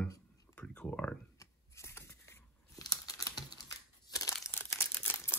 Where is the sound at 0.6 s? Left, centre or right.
Left.